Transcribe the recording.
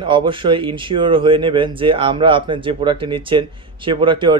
অবশ্যই ইনশিওর হয়ে নেবেন যে আমরা আপনার যে প্রোডাক্টটি নিচ্ছেন সেই প্রোডাক্টটি।